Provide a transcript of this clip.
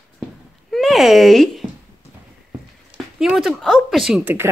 Nee. Je moet hem open zien te krijgen.